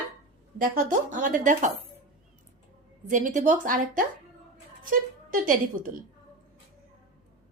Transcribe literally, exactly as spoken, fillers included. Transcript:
দেখাও তো আমাদের, দেখাও। জ্যামিতি বক্স আর একটা ছোট্ট টেডি পুতুল।